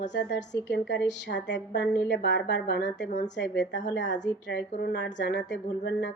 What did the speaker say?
মজাদার চিকেন কারির স্বাদ একবার নিলে বারবার বানাতে মন চাইবে। তাহলে আজই ট্রাই করুন আর জানাতে ভুলবেন না।